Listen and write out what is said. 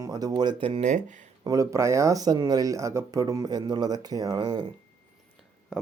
അതുപോലെ തന്നെ നമ്മൾ പ്രയാസങ്ങളിൽ അകപ്പെടും എന്നുള്ളതൊക്കെയാണ്.